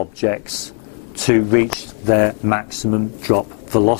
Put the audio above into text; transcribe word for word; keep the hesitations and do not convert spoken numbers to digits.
Objects to reach their maximum drop velocity.